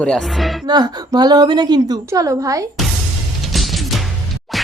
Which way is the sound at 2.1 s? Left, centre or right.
Right.